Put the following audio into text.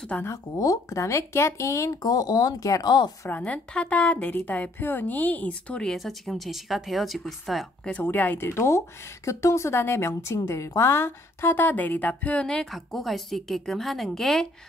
수단하고 그 다음에 get in, go on, get off라는 타다 내리다의 표현이 이 스토리에서 지금 제시가 되어지고 있어요. 그래서 우리 아이들도 교통수단의 명칭들과 타다 내리다 표현을 갖고 갈 수 있게끔 하는 게.